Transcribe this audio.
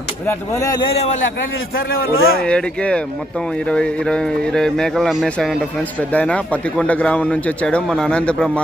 ఉదయం 7కే మొత్తం 20 మేకలు అమ్మేశాడంట ఫ్రెండ్స్. పెద్ద ఆయన పత్తికొండ గ్రామం నుంచి వచ్చాడు, మన అనంతపురం.